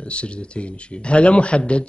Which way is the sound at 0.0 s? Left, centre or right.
Left.